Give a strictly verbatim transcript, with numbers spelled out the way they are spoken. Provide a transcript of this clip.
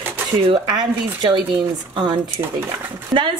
to add these jelly beans onto the yarn. That is